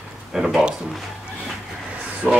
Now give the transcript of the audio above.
And a Boston. So.